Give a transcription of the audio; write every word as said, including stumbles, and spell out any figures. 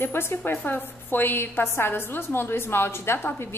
Depois que foi, foi, foi passadas as duas mãos do esmalte da Top.